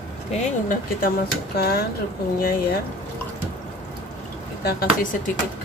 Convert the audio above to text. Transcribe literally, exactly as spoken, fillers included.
Oke, udah kita masukkan rebungnya ya. Kita kasih sedikit.